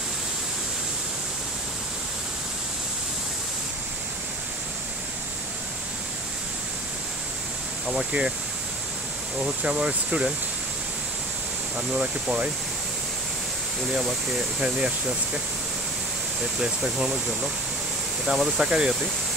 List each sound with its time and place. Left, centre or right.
7.8 s speech: centre
9.4 s speech: right
11.9 s speech: right
14.6 s speech: right
16.5 s speech: centre
18.2 s speech: centre
18.6 s speech: centre